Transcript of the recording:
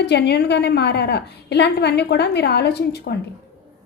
జెన్యున్గానే మారారా? ఇలాంటివన్నీ కూడా మీరు ఆలోచించుకోండి.